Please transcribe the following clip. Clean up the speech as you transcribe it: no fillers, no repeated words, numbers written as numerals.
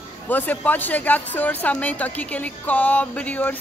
Você pode chegar com seu orçamento aqui que ele cobre.